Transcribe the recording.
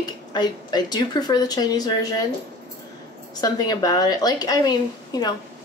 I do prefer the Chinese version. Something about it. Like, I mean, you know,